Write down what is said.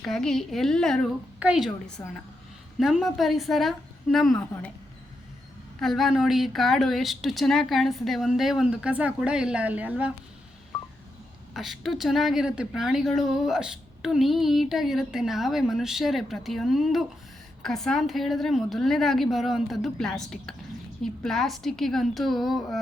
ಅದಕ್ಕಾಗಿ ಎಲ್ಲರೂ ಕೈ ಜೋಡಿಸೋಣ. ನಮ್ಮ ಪರಿಸರ ನಮ್ಮ ಹೊಣೆ ಅಲ್ವಾ? ನೋಡಿ, ಈ ಕಾಡು ಎಷ್ಟು ಚೆನ್ನಾಗಿ ಕಾಣಿಸ್ತಿದೆ, ಒಂದೇ ಒಂದು ಕಸ ಕೂಡ ಇಲ್ಲ ಅಲ್ಲಿ ಅಲ್ವಾ? ಅಷ್ಟು ಚೆನ್ನಾಗಿರುತ್ತೆ. ಪ್ರಾಣಿಗಳು ಅಷ್ಟು ನೀಟಾಗಿರುತ್ತೆ. ನಾವೇ ಮನುಷ್ಯರೇ ಪ್ರತಿಯೊಂದು ಕಸ ಅಂತ ಹೇಳಿದ್ರೆ ಮೊದಲನೇದಾಗಿ ಬರೋ ಅಂಥದ್ದು ಪ್ಲಾಸ್ಟಿಕ್. ಈ ಪ್ಲಾಸ್ಟಿಕ್ಕಿಗಂತೂ.